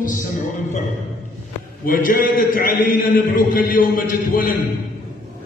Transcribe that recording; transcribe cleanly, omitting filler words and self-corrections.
السمع أنفع. وجادت علينا نبعك اليوم جدولا.